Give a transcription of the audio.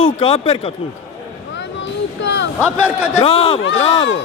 Luka, aperkat Luka. Ajmo Luka! Aperkat! Bravo, bravo!